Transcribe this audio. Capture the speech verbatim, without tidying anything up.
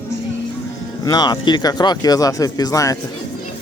Ну, от кілька кроків, зараз ви впізнаєте.